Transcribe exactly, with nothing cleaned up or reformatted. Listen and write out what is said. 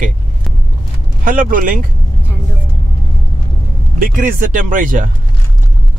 Okay. Hello Blue Link. Decrease the temperature.